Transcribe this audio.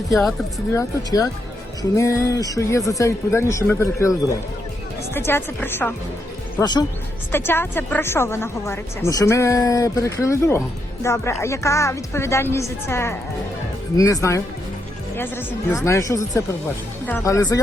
Стаття 39 чи як? Що є за це відповідальність, що ми перекрили дорогу. Стаття це про що? Прошу? Стаття це про що вона говориться? Ну, що ми перекрили дорогу. Добре, а яка відповідальність за це? Не знаю. Я зрозуміла. Не знаю, що за це передбачено. Добре. Але